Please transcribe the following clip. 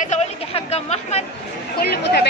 عايزه أقول لك يا حاجة ام أحمد، كل متابعين.